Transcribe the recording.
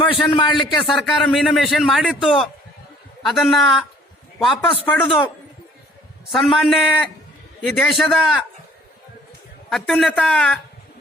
ಮಾಡಲಿಕ್ಕೆ ಸರ್ಕಾರ ಮೀನಮೇಷನ್ ಮಾಡಿತ್ತು. ಅದನ್ನ ವಾಪಸ್ ಪಡೆದು ಸನ್ಮಾನ್ಯ ಈ ದೇಶದ ಅತ್ಯುನ್ನತ.